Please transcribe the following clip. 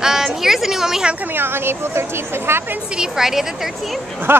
Here's a new one we have coming out on April 13th. It happens to be Friday the 13th.